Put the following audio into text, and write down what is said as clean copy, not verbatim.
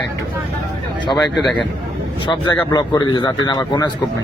একটু সবাই একটু দেখেন, সব জায়গা ব্লক করে দিয়েছে, যাত্রী নামার কোনো স্কোপ নেই।